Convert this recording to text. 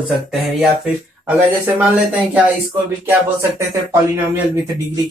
सकते हैं, या फिर अगर जैसे मान लेते हैं क्या इसको भी क्या बोल सकते थे, polynomial with degree.